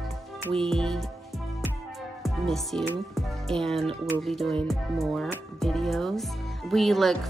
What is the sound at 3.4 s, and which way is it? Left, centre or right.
Speech, centre.